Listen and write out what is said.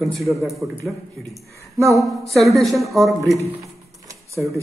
Consider that particular heading. Now, salutation or greeting. Salutation.